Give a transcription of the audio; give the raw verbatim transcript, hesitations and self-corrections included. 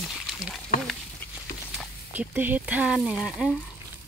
เก็บแต่เห็ดทานนี่ล่ะเอ้อ